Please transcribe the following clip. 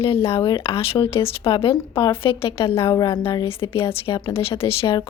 লাউয়ের আসল টেস্ট পাবেন। পারফেক্ট একটা লাউ রান্নার রেসিপি আজকে আপনাদের সাথে শেয়ার।